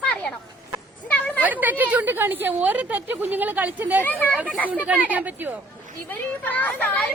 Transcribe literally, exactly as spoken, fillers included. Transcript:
അറിയണം. എന്താ അവള് ഒരു തെറ്റ് ചൂണ്ടിക്കാണിക്കാം. ഒരു തെറ്റ് കുഞ്ഞുങ്ങൾ കളിച്ചില്ലേ അവർക്ക് ചൂണ്ടിക്കാണിക്കാൻ പറ്റുമോ? ഇവര് ഈ പറഞ്ഞ നാല്.